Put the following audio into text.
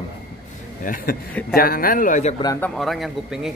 Ya. Jangan lo ajak berantem orang yang kupingnya.